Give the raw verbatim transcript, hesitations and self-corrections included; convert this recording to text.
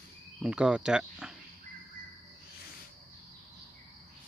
มันก็จะ